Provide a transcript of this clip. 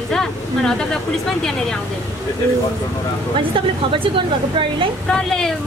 अनि हतार पुलिस पनि त्यहाँनिर आउँदैन। भनेपछि तपाईँले खबर चाहिँ गर्नुभएको प्रहरीलाई? प्रहरीलाई।